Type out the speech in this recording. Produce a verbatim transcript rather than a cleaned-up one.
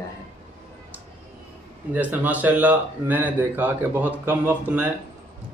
है। जैसे माशाअल्लाह मैंने देखा कि बहुत कम वक्त में।